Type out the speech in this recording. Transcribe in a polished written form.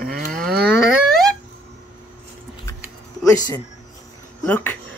Listen. Look.